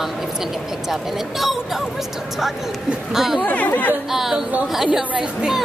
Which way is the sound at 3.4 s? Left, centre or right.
Left.